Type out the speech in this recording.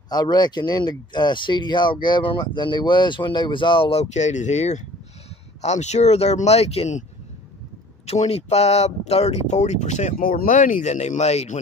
I reckon, in the City Hall government than they was when they was all located here. I'm sure they're making 25, 30, 40% more money than they made when